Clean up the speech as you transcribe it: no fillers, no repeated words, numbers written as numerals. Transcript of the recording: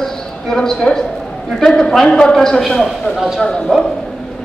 Theorem states, you take the prime factorization of a natural number.